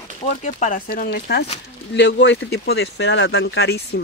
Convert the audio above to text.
Porque para ser honestas, luego este tipo de esfera las dan carísimas.